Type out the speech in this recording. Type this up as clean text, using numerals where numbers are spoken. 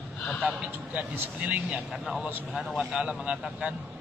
tetapi juga di sekelilingnya, karena Allah Subhanahu wa taala mengatakan